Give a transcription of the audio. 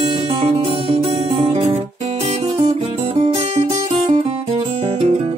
(no speech)